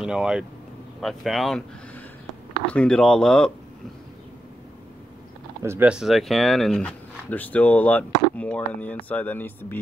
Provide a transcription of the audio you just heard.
I found, cleaned it all up as best as I can, and there's still a lot more in the inside that needs to be